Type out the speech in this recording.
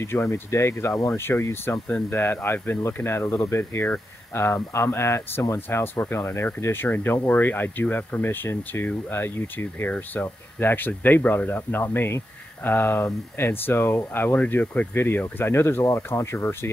You join me today because I want to show you something that I've been looking at a little bit here. I'm at someone's house working on an air conditioner, and don't worry, I do have permission to YouTube here. So actually they brought it up, not me. And so I want to do a quick video because I know there's a lot of controversy.